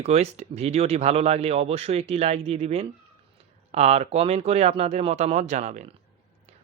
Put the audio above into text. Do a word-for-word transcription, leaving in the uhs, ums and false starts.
Request, ভিডিওটি ভালো লাগলে অবশ্যই একটি লাইক দিয়ে দিবেন আর কমেন্ট করে আপনাদের মতামত জানাবেন।